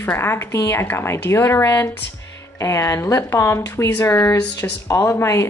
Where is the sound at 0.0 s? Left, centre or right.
Left.